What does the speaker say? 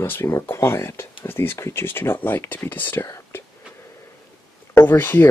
Must be more quiet, as these creatures do not like to be disturbed. Over here.